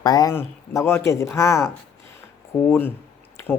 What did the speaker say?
แปลงแล้วก็ 75 คูณ